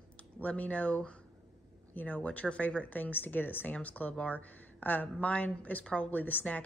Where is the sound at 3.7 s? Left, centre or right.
Left.